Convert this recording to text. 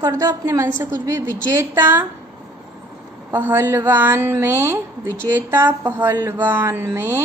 कर दो अपने मन से कुछ भी। विजेता पहलवान में, विजेता पहलवान में।